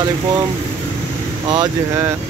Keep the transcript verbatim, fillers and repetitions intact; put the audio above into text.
वालेकुम। आज है।